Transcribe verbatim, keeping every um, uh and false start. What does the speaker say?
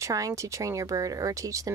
Trying to train your bird or teach them.